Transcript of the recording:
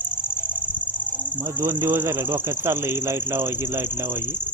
मग 2 दिवस झाले डोक्यात चाललं ही लाईट लावायची, लाईट लावायची.